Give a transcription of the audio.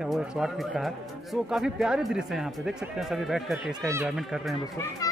वो 108 फीट का है। सो काफ़ी प्यारे दृश्य है यहाँ पे, देख सकते हैं सभी बैठ करके इसका एंजॉयमेंट कर रहे हैं दोस्तों।